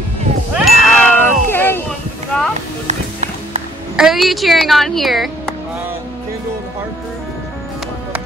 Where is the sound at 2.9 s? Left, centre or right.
Right.